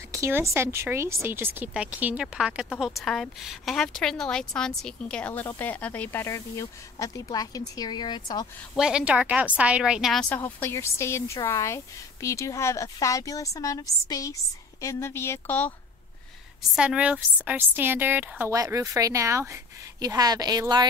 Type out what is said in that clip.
Keyless entry, so you just keep that key in your pocket the whole time. I have turned the lights on so you can get a little bit of a better view of the black interior. It's all wet and dark outside right now, so hopefully you're staying dry. But you do have a fabulous amount of space in the vehicle. Sunroofs are standard, a wet roof right now. You have a large